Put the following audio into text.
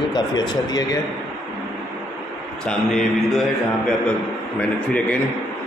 काफ़ी अच्छा दिया गया। सामने विंडो है जहाँ पे आपका मैंने फिर अगेन।